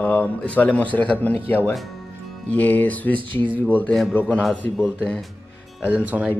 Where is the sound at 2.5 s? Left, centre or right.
Left.